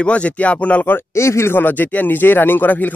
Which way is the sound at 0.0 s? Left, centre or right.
Left.